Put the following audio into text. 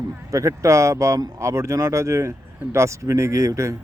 প্যাকেটটা বা আবর্জনাটা যে ডাস্টবিনে গিয়ে উঠে।